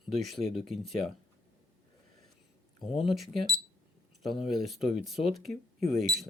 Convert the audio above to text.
Дійшли до кінця гоночки, встановили 100% і вийшли.